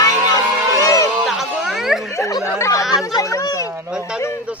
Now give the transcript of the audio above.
Nanunungkulan sa ano. Ang tanong doon.